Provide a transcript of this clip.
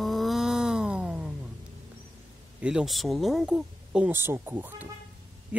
Ele é um som longo ou um som curto? E